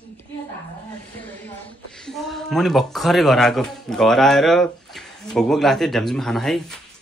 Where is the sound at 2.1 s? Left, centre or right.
Centre.